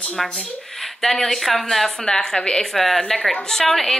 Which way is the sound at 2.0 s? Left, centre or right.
Centre.